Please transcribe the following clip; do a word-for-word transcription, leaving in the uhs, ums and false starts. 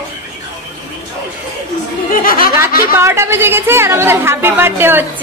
রাত্রি বারোটা বেজে গেছে আর আমাদের হ্যাপি বার্থডে হচ্ছে।